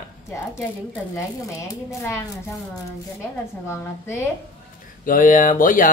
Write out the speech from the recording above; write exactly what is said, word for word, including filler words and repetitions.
Ở chơi những tuần lễ với mẹ với bé Lan rồi xong rồi cho bé lên Sài Gòn làm tiếp. Rồi bữa giờ.